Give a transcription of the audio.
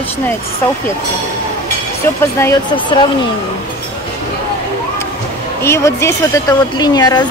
Эти салфетки. Все познается в сравнении. И вот здесь вот эта вот линия.